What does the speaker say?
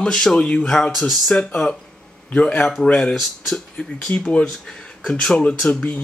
I'm going to show you how to set up your apparatus, to your keyboard controller to be